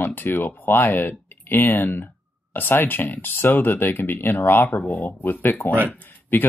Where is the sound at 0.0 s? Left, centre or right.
Left.